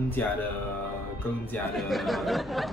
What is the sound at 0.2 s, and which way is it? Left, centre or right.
Speech, centre.